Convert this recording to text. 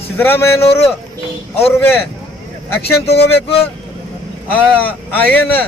ಸಿದ್ದರಾಮಯ್ಯನವರು ಅವ್ರಿಗೆ ಆಕ್ಷನ್ ತಗೋಬೇಕು. ಆ ಏನು.